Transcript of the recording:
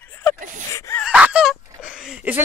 इसमें।